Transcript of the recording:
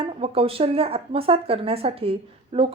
व कौशल्य आत्मसात करण्यासाठी लोक.